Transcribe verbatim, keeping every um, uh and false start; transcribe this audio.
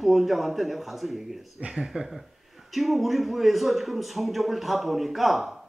부원장한테 내가 가서 얘기를 했어요. 지금 우리 부에서 지금 성적을 다 보니까.